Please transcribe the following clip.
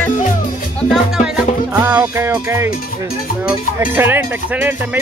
No tengo que bailar mucho. Ah, ok, ok. Excelente, excelente.